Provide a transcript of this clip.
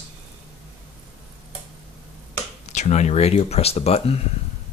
Turn on your radio, press the button.